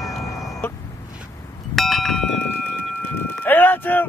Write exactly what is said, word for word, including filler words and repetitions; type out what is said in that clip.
Eight on two.